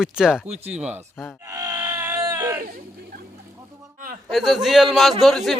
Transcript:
কুচি মাছ। হ্যাঁ। এই যে জিএল মাছ ধরেছি।